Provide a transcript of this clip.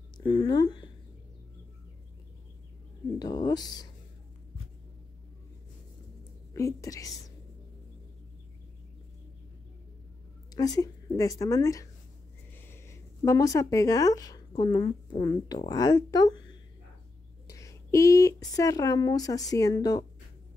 1, 2 y 3. Así, de esta manera. Vamos a pegar con un punto alto y cerramos haciendo